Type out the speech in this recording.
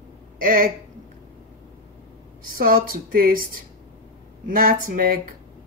egg, salt to taste, nutmeg.